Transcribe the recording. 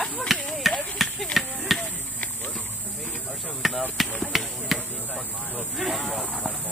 Fucking hate every single one of them. What? I wish I was not like this, like fucking flip and walk out.